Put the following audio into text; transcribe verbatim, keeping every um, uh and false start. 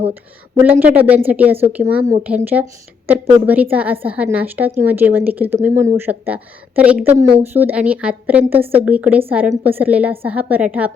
आहोत. मुलांच्या डब्यांसाठी असो किंवा मोठ्यांच्या, तर पोटभरीचा असा हा नाश्ता किंवा जेवण देखील तुम्ही बनवू शकता. तर एकदम मऊसूद आणि आतपर्यंत सगळीकडे सारण पसरलेला असा हा पराठा.